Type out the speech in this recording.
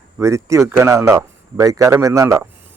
വരുത്തി വെക്കുകയാണ്. കണ്ടോ, ബൈക്കാരൻ വരുന്നുണ്ടോ?